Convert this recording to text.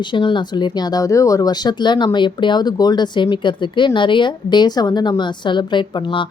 விஷயங்கள் நான் சொல்லியிருக்கேன். அதாவது ஒரு வருஷத்தில் நம்ம எப்படியாவது கோல்டை சேமிக்கிறதுக்கு நிறைய டேஸை வந்து நம்ம செலிப்ரேட் பண்ணலாம்.